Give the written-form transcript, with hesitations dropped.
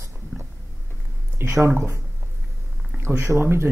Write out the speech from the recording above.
ایشان گفت شما می‌دونید.